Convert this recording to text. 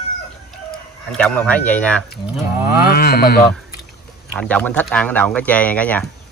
Anh Trọng là phải vậy nè. Cảm ơn con. Anh Trọng anh thích ăn cái đầu cá trê này cả nhà.